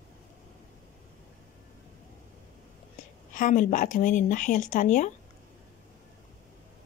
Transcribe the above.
هعمل بقى كمان الناحية التانية.